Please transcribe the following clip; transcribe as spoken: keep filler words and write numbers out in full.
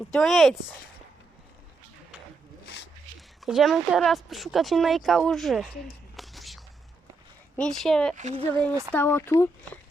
Tu nic. Idziemy teraz poszukać innej kałuży. Nic się, widzowie, nie stało tu.